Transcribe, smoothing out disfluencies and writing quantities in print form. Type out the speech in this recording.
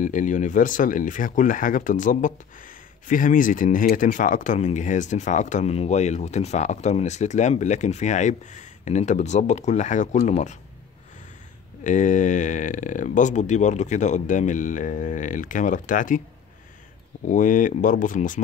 ال universal اللي فيها كل حاجة بتتظبط. فيها ميزة ان هي تنفع أكتر من جهاز، تنفع أكتر من موبايل، وتنفع أكتر من slit lamp، لكن فيها عيب ان انت بتظبط كل حاجة كل مرة. بظبط دي برضو كده قدام الكاميرا بتاعتي، وبربط المسمار.